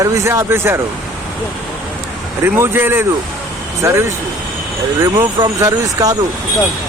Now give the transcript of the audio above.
సర్వీసే ఆపేశారు, రిమూవ్ చేయలేదు. Service remove from service కాదు.